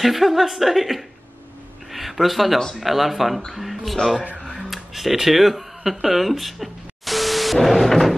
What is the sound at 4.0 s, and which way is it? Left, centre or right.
Speech, left.